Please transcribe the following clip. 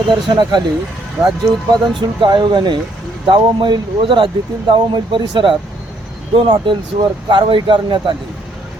मार्गदर्शनाखाली राज्य उत्पादन शुल्क आयोगाने दावमैल ओझर हद्दीतील दावमैल परिसरात दोन हॉटेल्सवर कारवाई करण्यात आली.